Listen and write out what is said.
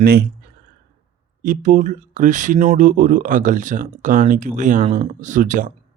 ഇപ്പോൾ കൃഷിനോട് ഒരു അകൽച്ച കാണിക്കുകയാണ് സുജ.